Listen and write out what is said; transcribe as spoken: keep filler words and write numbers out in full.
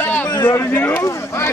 You ready to get over?